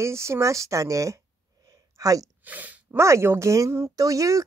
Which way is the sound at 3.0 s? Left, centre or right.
Right.